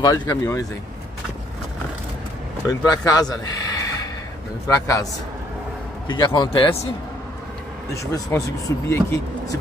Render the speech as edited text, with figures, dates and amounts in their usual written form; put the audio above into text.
Lavagem de caminhões, hein? Tô indo pra casa, né? Tô indo pra casa. O que que acontece? Deixa eu ver se consigo subir aqui. Se